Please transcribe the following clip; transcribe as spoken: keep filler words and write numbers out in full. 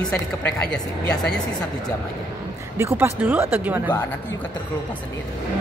Bisa dikeprek aja sih. Biasanya sih satu jam aja. Dikupas dulu atau gimana? Enggak, nanti juga terkelupas sendiri.